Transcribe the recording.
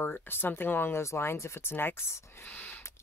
Something along those lines if it's an X.